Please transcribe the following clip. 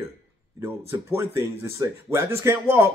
You know, it's important things to say, well, I just can't walk.